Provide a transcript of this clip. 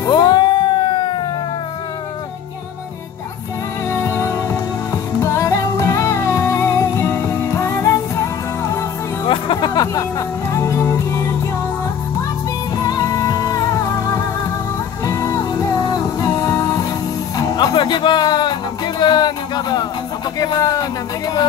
But I'm right. 바란 적도 없어. Watch me now. Now, now, now. Unforgiven, I'm given, 가다. Unforgiven, I'm given.